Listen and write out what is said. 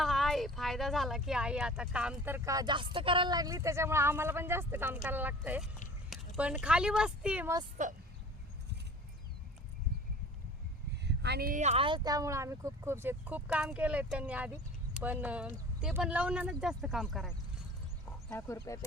हा फायदा झाला की आई आता काम तर का जास्त करायला लागली, त्याच्यामुळे आम्हाला पण जास्त काम करायला लागतंय. पण खाली बसती मस्त. आणि आज त्यामुळे आम्ही खूप खूप खूप काम केलंय त्यांनी आधी, पण ते पण लावण्यानंच जास्त काम करायचं. ह्या खुरप्या.